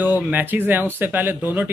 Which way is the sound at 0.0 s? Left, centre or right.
Right.